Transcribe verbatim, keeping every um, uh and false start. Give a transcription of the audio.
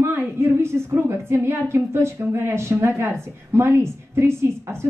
Май и рвись из круга к тем ярким точкам, горящим на карте. Молись, трясись, а все.